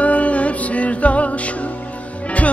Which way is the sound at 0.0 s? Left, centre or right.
Left.